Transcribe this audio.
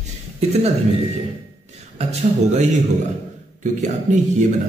इतना धीमे लिखिए, अच्छा होगा ही होगा, क्योंकि आपने ये बना।